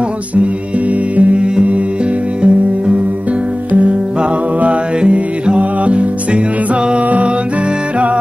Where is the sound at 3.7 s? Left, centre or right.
Right.